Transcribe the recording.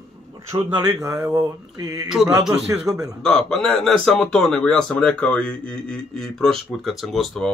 Čudna liga, evo, i Mladost je izgubila. Da, pa ne samo to, nego ja sam rekao i prošli put kad sam gostovao.